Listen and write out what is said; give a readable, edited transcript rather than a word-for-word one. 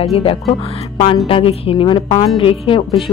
আগে দেখো পানটা আগে খেয়ে নিই, মানে পান রেখে বেশি।